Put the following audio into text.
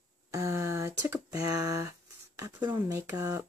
Took a bath. I put on makeup.